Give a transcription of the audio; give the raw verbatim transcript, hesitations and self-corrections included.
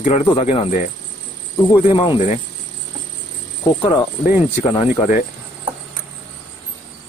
けられとるだけなんで、動いてまうんでね。こっからレンチか何かで。